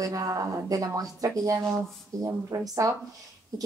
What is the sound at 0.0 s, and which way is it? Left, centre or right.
A woman's voice, right.